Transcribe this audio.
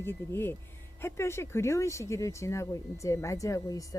줄기들이 햇볕이 그리운 시기를 지나고 이제 맞이하고 있어요.